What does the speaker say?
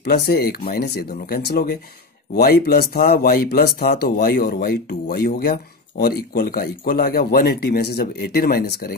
Plus है एक minus, ये दोनों कैंसिल हो गए। Y plus था, y plus था तो y और y 2y हो गया और इक्वल का इक्वल आ गया। 180 में से जब 18 माइनस करेंगे।